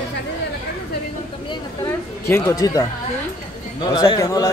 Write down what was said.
Salir de la casa se vino también atrás. ¿Quién, Cochita? Sí. No, o sea que no la